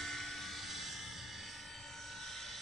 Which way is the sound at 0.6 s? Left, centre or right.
Centre.